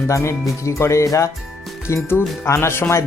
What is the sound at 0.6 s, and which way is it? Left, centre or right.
Speech, left.